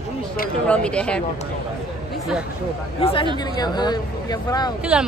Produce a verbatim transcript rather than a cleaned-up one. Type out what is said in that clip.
He roll me that hair. You said you getting your uh, your vlog. He got.